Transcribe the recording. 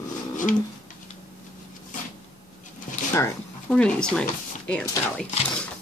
All right, we're going to use my Aunt Sally.